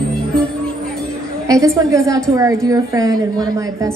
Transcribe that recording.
Hey, this one goes out to our dear friend and one of my best.